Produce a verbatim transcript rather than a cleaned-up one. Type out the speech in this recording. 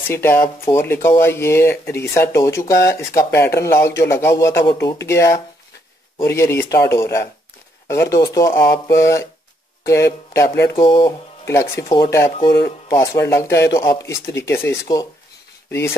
Tab four लिखा हुआ है, ये रीसेट हो चुका है। इसका पैटर्न लॉक जो लगा हुआ था वो टूट गया और ये रीस्टार्ट हो रहा है। अगर दोस्तों आप के टैबलेट को Galaxy four tab को पासवर्ड लग जाए तो आप इस तरीके से इसको रीसेट।